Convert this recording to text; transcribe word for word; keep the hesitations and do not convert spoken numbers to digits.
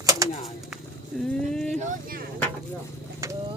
อืม